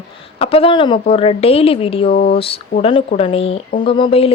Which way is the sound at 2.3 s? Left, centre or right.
Left.